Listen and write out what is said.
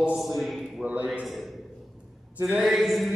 Closely related. Today's